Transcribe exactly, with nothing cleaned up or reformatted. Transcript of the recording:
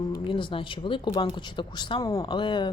Я не знаю, чи велику банку, чи таку ж саму, але.